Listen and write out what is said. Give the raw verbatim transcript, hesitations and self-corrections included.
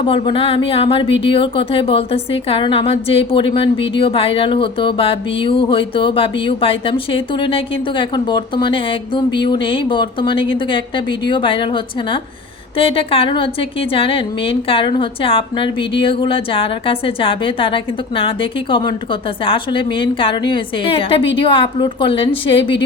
বলবো না, আমি আমার ভিডিওর কথাই বলতেছি, কারণ আমার যে পরিমাণ ভিডিও ভাইরাল হতো বা ভিউ হইতো বা ভিউ পাইতাম সেই তুলনায় কিন্তু এখন বর্তমানে একদম ভিউ নেই। বর্তমানে কিন্তু একটা ভিডিও ভাইরাল হচ্ছে না। তো এটা কারণ হচ্ছে কি জানেন, মেইন কারণ হচ্ছে আপনার ভিডিওগুলো যার কাছে যাবে তারা কিন্তু না দেখেই কমেন্ট করতেছে। আসলে মেইন কারণই হয়েছে এটা। একটা ভিডিও আপলোড করলেন, সেই ভিডিও।